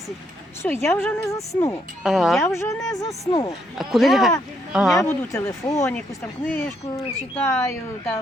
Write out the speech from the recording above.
Все, я вже не засну. Я вже не засну. А коли Я буду в телефоні, якусь там книжку читаю, там.